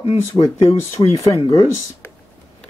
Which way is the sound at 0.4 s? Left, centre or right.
Left.